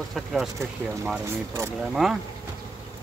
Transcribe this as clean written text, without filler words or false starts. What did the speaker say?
O să crească și el mare, nu-i problemă.